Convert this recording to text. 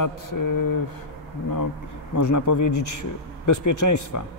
No, można powiedzieć, bezpieczeństwa.